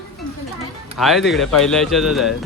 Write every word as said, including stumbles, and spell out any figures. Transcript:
आहे तिकडे पहिल्या ह्याच्यातच आहे.